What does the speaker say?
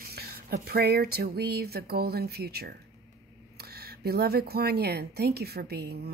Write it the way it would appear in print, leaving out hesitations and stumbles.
A prayer to weave the golden future. Beloved Kuan Yin, thank you for being